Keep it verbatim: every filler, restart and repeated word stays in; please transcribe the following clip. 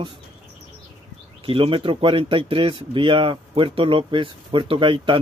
Kilómetro cuarenta y tres, vía Puerto López, Puerto Gaitán.